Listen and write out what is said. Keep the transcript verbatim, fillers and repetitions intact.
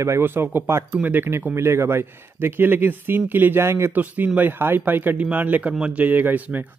भाई, वो सब आपको पार्ट टू में देखने को मिलेगा भाई। देखिए लेकिन सीन के लिए जाएंगे तो सीन भाई हाई फाई का डिमांड लेकर मत जाइएगा इसमें।